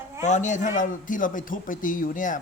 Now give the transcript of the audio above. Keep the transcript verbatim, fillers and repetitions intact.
ตอนเนี้ยถ้าเราที่เราไปทุบไปตีอยู่เนี่ย